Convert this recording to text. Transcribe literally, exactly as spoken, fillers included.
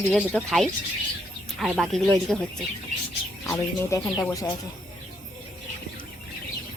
দিলে দুটো খাই, আর বাকিগুলো ওইদিকে হচ্ছে। আর এই মেয়েটা এখানটা বসে আছে।